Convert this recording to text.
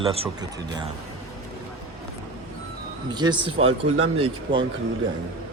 Çok kötüydü ya. Bir kere sırf alkolden bile 2 puan kırılır yani.